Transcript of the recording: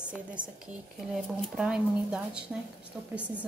Desse aqui, que ele é bom pra imunidade, né? Que eu estou precisando.